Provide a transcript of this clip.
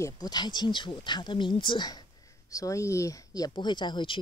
也不太清楚它的名字，所以也不会再回去。